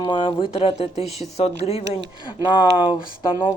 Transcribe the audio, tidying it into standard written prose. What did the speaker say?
Витратити 600 гривень на встановлення.